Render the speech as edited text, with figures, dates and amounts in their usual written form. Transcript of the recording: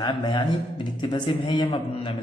عامة يعني بنكتبها زي ما هي، ما بنعمل.